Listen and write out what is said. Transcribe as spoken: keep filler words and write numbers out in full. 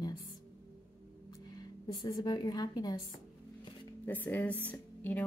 This is about your happiness. This is, you know,